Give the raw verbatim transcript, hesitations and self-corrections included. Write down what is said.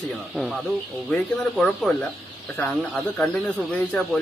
അപ്പൊ അത് ഉപയോഗിക്കുന്നതിന് കുഴപ്പമില്ല. പക്ഷെ അങ്ങ് അത് കണ്ടിന്യൂസ് ഉപയോഗിച്ചാൽ പോലും.